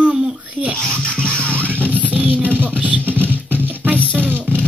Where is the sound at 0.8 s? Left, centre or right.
Left.